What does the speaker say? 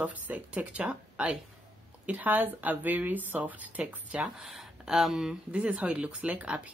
Soft texture. It has a very soft texture. This is how it looks like up.